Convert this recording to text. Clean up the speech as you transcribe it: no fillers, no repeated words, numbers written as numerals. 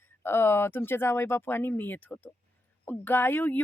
तुमचे जावई बापू आणि मी येत होतो. गायू.